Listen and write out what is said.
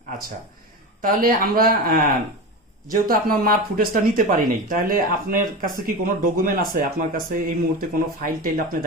আচ্ছা, তাহলে আমরা যেহেতু আপনার মার ফুটেজটা নিতে পারি নাই, তাহলে আপনার কাছে কি কোনো ডকুমেন্ট আছে? আপনার কাছে এই মুহূর্তে কোনো ফাইল টাইল আপনি?